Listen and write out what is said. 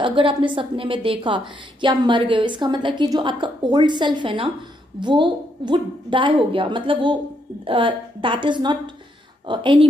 अगर आपने सपने में देखा कि आप मर गए हो, इसका मतलब कि जो आपका ओल्ड सेल्फ है ना वो डाई हो गया, मतलब वो that is not any.